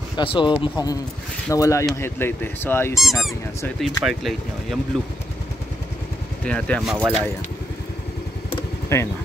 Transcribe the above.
Kaso mukhang nawala yung headlight eh. So ayusin natin yan. So ito yung park light nyo, yung blue. Tingnan natin mawala yan. Ayun.